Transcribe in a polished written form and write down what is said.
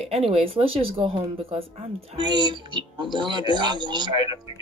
Anyways, let's just go home because I'm tired.